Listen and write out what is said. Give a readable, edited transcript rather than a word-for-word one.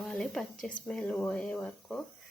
పచ్చి స్మెల్ పోయే వరకు.